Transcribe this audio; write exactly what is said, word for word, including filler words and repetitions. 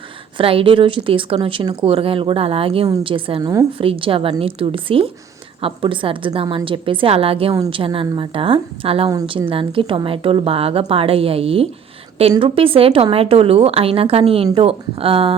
Friday రోజు తీసుకొని వచ్చిన కూరగాయలు కూడా అలాగే ఉంచేసాను. ఫ్రిడ్జ్ అవన్నీ తుడిసి అప్పుడు సర్దుదామని చెప్పేసి అలాగే ఉంచాను అనమాట. అలా ఉంచిన దానికి టొమాటోలు బాగా పాడయ్యాయి. టెన్ రూపీసే టొమాటోలు అయినా కానీ ఏంటో.